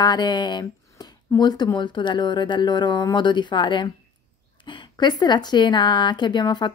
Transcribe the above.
Molto molto da loro e dal loro modo di fare. Questa è la cena che abbiamo fatto.